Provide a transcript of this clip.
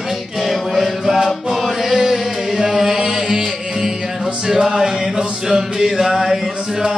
Que vuelva por ella. Ella no se va y no se olvida y no se va.